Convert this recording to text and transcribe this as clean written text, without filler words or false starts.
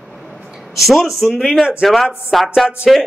સુર સુંદરીના જવાબ સાચા છે.